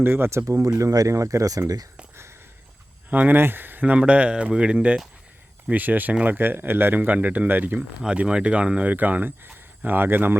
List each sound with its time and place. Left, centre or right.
0.0 s speech: right
0.6 s speech: right
3.1 s speech: right
5.7 s speech: right
7.8 s speech: centre
8.9 s speech: right